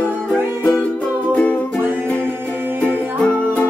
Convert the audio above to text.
Rainbow away.